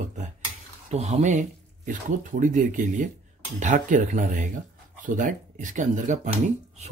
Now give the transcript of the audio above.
लगता है। तो हमें इसको थोड़ी देर के लिए ढक के रखना रहेगा, सो that इसके अंदर का पानी।